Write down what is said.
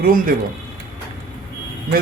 Room Dev.